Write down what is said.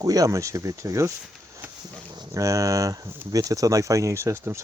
Kujamy się, wiecie już. Wiecie, co najfajniejsze z tym?